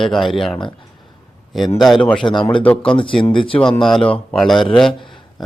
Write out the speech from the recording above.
കാര്യമാണ്. എന്തായാലും പക്ഷേ നമ്മളിതൊക്കെ ഒന്ന് ചിന്തിച്ച് വന്നാലോ വളരെ.